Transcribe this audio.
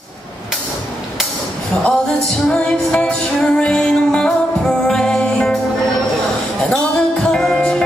For all the times that you rain on my parade, and all the colors.